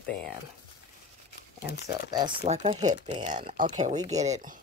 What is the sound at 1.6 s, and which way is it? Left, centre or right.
Speech, centre.